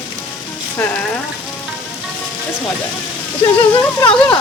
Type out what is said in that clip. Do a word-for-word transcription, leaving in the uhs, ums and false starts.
হ্যাঁ, বেশ মজা। এসো এসো এসো, তুমি আসো না।